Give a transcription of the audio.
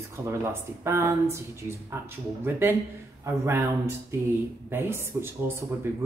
Colour elastic bands, you could use actual ribbon around the base, which also would be